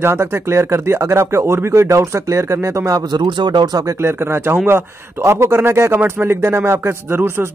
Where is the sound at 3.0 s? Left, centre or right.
Right.